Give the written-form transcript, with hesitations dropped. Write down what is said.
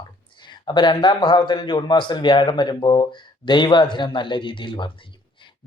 അപ്പോൾ രണ്ടാം ഭാവത്തിൽ ജൂൺ മാസത്തിൽ വ്യാഴം വരുമ്പോൾ ദൈവാധീനം നല്ല രീതിയിൽ വർദ്ധിക്കും.